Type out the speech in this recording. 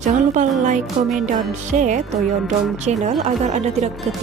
Jangan lupa like, komen dan share Toyondong Channel agar anda tidak ketinggalan.